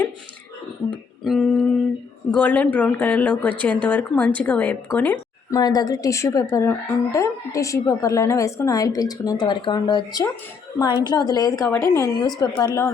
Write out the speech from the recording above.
Golden brown కలర్లోకి వచ్చేంత వరకు మంచిగా వేపుకొని, మన దగ్గర టిష్యూ పేపర్ ఉంటే టిష్యూ పేపర్లో అయినా వేసుకుని ఆయిల్ పీల్చుకునేంత వరకు ఉండవచ్చు. మా ఇంట్లో అది లేదు కాబట్టి నేను న్యూస్ పేపర్లో.